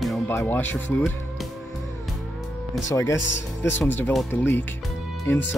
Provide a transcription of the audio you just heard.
You know, buy washer fluid. And so I guess this one's developed a leak inside.